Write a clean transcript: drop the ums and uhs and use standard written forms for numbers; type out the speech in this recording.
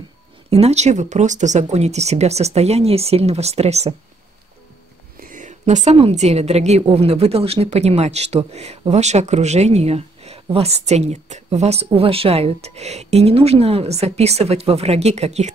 Иначе вы просто загоните себя в состояние сильного стресса. На самом деле, дорогие овны, вы должны понимать, что ваше окружение вас ценит, вас уважают, и не нужно записывать во враги каких-то